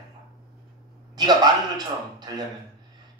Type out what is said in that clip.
네가 마늘처럼 되려면.